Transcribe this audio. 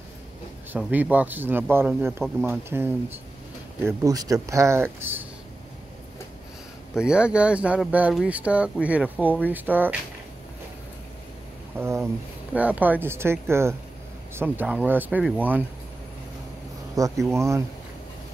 Some V-boxes in the bottom there, Pokemon tins, your booster packs. But yeah, guys, not a bad restock. We hit a full restock. But I'll probably just take some Donruss, maybe one. Lucky one.